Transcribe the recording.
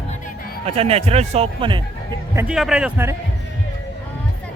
अच्छा, natural soap पण आहे. त्यांची काय प्राईस असणार आहे?